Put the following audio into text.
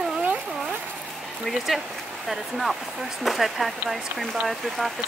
We just did. That is not the first multi-pack of ice cream bars we bought this